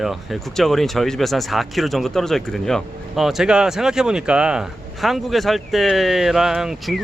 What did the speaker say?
예, 국제거리는 저희 집에서 한 4km 정도 떨어져 있거든요. 제가 생각해보니까 한국에 살 때랑 중국